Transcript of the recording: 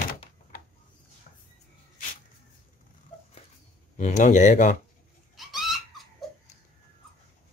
Ừ, nó vậy con.